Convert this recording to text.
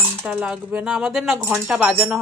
ঘন্টা লাগবে না আমাদের, না ঘন্টা বাজানো।